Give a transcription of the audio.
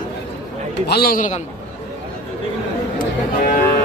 ভালো লাগছে না।